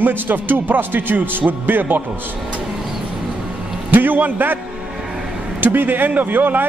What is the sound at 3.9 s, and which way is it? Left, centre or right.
Speech, right.